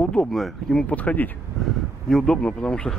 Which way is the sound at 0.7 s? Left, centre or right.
Left.